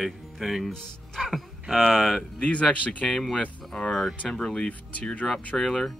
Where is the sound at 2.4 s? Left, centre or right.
Left.